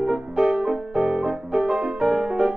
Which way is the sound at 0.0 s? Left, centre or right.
Centre.